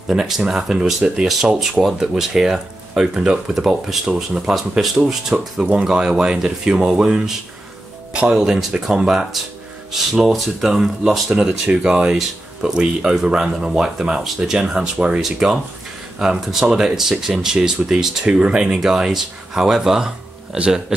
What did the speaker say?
The next thing that happened was that the assault squad that was here opened up with the bolt pistols and the plasma pistols, took the one guy away and did a few more wounds, piled into the combat, slaughtered them, lost another two guys, but we overran them and wiped them out. So the Genhance worries are gone. Consolidated 6 inches with these two remaining guys. However, as a